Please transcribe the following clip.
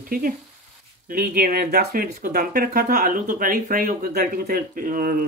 ठीक है। लीजिए, मैंने 10 मिनट इसको दम पे रखा था। आलू तो पहले ही फ्राई होकर गल चुके थे और।